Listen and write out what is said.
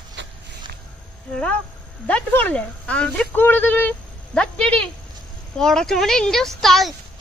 എടാ, ഇതാ ഫോണല്ലേ? ഇതിൽ കൂടുതൽ ഇതടി. പോടച്ചോനെ, എന്റെ ഉസ്താദ്.